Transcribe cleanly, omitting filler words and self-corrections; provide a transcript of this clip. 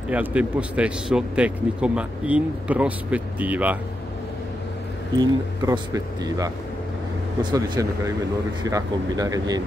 E al tempo stesso tecnico, ma in prospettiva. In prospettiva. Non sto dicendo che la Juve non riuscirà a combinare niente.